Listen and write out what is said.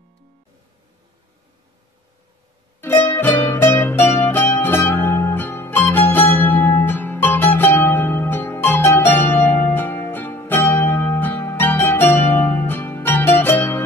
(no speech)